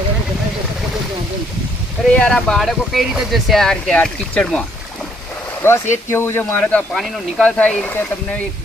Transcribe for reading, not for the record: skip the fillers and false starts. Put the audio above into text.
અરે યાર, આ બાળકો કઈ રીતે જશે આ રીતે આ કિચડમાં? બસ એ જ કેવું છે મારે તો, આ પાણીનો નિકાલ થાય એ રીતે તમને એક.